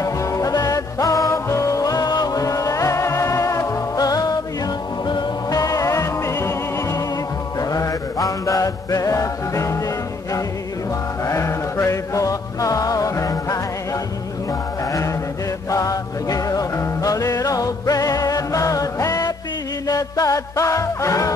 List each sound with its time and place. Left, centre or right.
0.0 s music: left
5.0 s music: left
5.6 s music: left
7.7 s music: left
11.2 s music: left
14.9 s mantra: left
15.7 s music: left